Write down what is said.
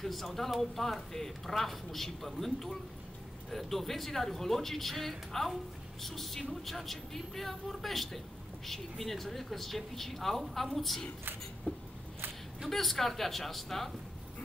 Când s-au dat la o parte praful și pământul, dovezile arheologice au susținut ceea ce Biblia vorbește. Și bineînțeles că scepticii au amuțit. Iubesc cartea aceasta.